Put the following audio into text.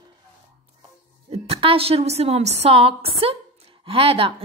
التقاشر واسمهم socks. هذا.